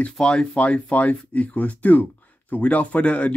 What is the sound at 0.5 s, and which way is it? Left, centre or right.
Speech, left.